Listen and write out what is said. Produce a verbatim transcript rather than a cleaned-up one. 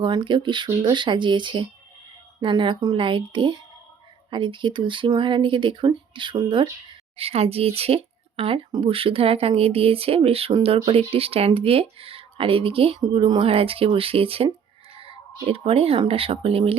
ভগবানকেও কি সুন্দর সাজিয়েছে নানা রকম লাইট দিয়ে। আর এদিকে তুলসী মহারানীকে দেখুন কি সুন্দর সাজিয়েছে, আর বসুধারা টাঙিয়ে দিয়েছে বেশ সুন্দর করে একটি স্ট্যান্ড দিয়ে। আর এদিকে গুরু মহারাজকে বসিয়েছেন। এরপরে আমরা সকলে মিলে।